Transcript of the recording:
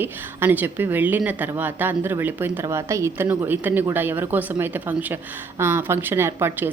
అని చెప్పి వెళ్ళిన తర్వాత, అందరూ వెళ్ళిపోయిన తర్వాత ఇతన్ని కూడా ఎవరి కోసం అయితే ఫంక్షన్ ఏర్పాటు చేసి.